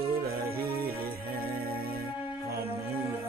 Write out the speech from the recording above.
रहे हैं हम।